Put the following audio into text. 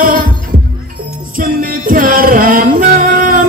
Seni jaranan.